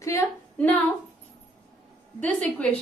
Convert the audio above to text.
Clear? Now this equation.